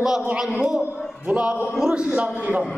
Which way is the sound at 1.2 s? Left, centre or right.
Right.